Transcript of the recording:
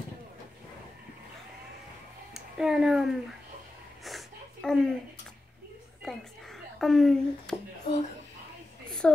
And, thanks. So.